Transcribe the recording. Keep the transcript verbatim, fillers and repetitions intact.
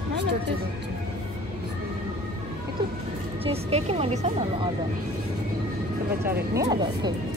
Mana tuh? Itu cheesecake mah di sana no ada. Coba cari. Ini ada tuh.